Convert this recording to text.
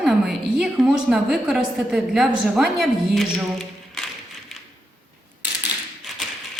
Їх можна використати для вживання в їжу.